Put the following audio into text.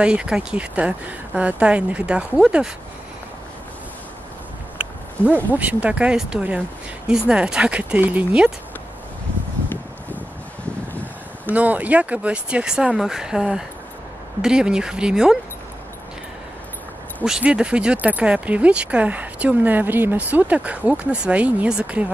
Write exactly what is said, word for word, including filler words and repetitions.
Своих каких-то э, тайных доходов. Ну, в общем, такая история. Не знаю, так это или нет, но якобы с тех самых э, древних времен у шведов идет такая привычка в темное время суток окна свои не закрывать.